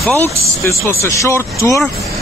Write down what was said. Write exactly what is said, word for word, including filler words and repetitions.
Folks, this was a short tour.